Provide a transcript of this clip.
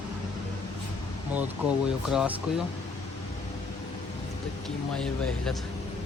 Молотковою краскою. Такий має вигляд.